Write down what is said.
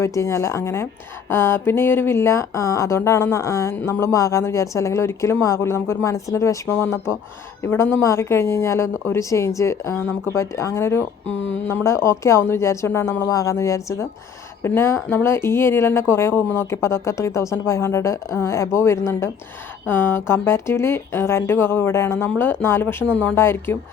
പറ്റി കഴിഞ്ഞാൽ അങ്ങനെ. പിന്നെ ഈ ഒരു വില്ല അതുകൊണ്ടാണ് നമ്മൾ മാറാമെന്ന് വിചാരിച്ചത്. അല്ലെങ്കിൽ ഒരിക്കലും മാറില്ല. നമുക്കൊരു മനസ്സിനൊരു വിഷമം വന്നപ്പോൾ ഇവിടെ ഒന്ന് മാറിക്കഴിഞ്ഞ് കഴിഞ്ഞാൽ ഒരു ചേഞ്ച് നമുക്ക് പറ്റി, അങ്ങനെ ഒരു നമ്മുടെ ഓക്കെ ആവുമെന്ന് വിചാരിച്ചുകൊണ്ടാണ് നമ്മൾ മാറാമെന്ന് വിചാരിച്ചത്. പിന്നെ നമ്മൾ ഈ ഏരിയയിൽ തന്നെ കുറേ റൂം നോക്കിയപ്പോൾ അതൊക്കെ 3500 എബോവ് വരുന്നുണ്ട്. കമ്പാരിറ്റീവ്ലി റെൻറ്റ് കുറവ് ഇവിടെയാണ്. നമ്മൾ 4 വർഷം നിന്നുകൊണ്ടായിരിക്കും.